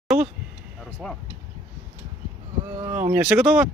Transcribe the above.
Зовут? Руслан. У меня все готово.